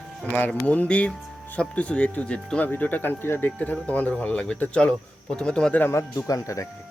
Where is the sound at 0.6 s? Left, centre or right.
Left.